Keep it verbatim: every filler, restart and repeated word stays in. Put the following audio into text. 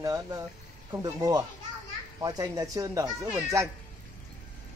Nó, nó không được mùa. Hoa chanh là chưa nở giữa vườn chanh.